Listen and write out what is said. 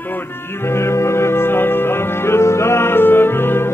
To divné predsa zavše zdá sa mi.